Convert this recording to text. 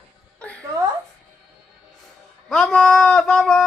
2. ¡Vamos! ¡Vamos!